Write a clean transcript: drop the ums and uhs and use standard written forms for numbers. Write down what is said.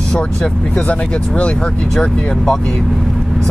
Short shift because then it gets really herky jerky and bucky.